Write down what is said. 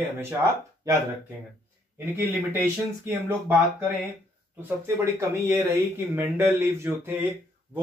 हमेशा आप याद रखेंगे। इनकी लिमिटेशंस की हम लोग बात करें तो सबसे बड़ी कमी ये रही कि मेंडलीफ जो थे वो